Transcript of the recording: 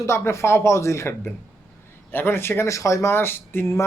আপনি ফাও ফাও জেল খাটবেন। এখন সেখানে 6 মাস, 3 মাস।